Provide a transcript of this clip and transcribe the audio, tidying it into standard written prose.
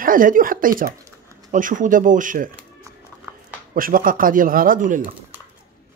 شحال هادي وحطيتها، غنشوفوا دابا واش باقا قاضيه الغرض ولا لا.